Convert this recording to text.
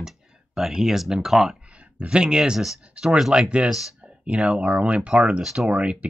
But he has been caught. The thing is stories like this, you know, are only part of the story.